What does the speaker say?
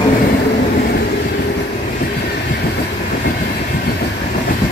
(no speech)